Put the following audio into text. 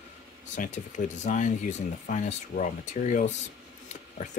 Scientifically designed using the finest raw materials. Our